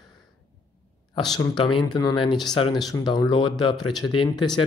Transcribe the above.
Assolutamente non è necessario nessun download precedente, si